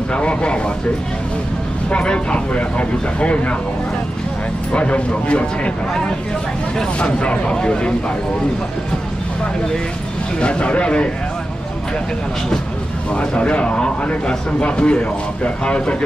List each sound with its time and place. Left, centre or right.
0.1 s a man's voice: left
1.9 s a man's voice: left
4.7 s a man's voice: left
10.4 s a man's voice: left
13.1 s a man's voice: left